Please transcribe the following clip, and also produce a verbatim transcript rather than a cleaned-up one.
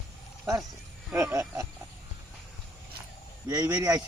পারছো? বিয়ে বাড়ি আইসে।